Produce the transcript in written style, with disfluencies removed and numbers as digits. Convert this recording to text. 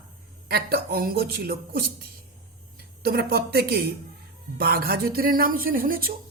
একটা অঙ্গ ছিল কুস্তি। তোমরা প্রত্যেকেই বাঘা যতীনের নাম শুনেছ।